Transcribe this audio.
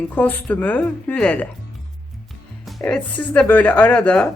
Kostümü lülede. Evet, siz de böyle arada.